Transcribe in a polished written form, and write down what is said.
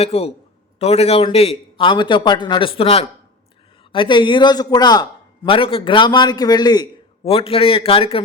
ఆమెకు తోడుగా ఉండి ఆమెతో పాటు నడుస్తున్నారు. అయితే ఈరోజు కూడా మరొక గ్రామానికి వెళ్ళి ఓట్లు అడిగే కార్యక్రమం.